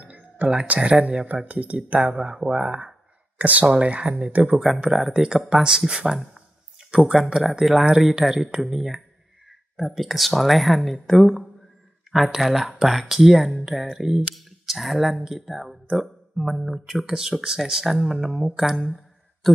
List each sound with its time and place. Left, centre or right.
0.0 s music: right
0.7 s speech: centre
2.1 s speech: centre
3.3 s speech: right
4.9 s speech: centre
6.1 s a sound: centre
7.4 s speech: centre
12.1 s speech: centre